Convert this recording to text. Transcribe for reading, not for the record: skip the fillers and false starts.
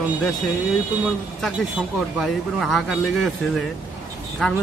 দেশে এই পরিমাণ চাকরির সংকট বা এই পরিমাণ হাহাকার লেগে গেছে যে।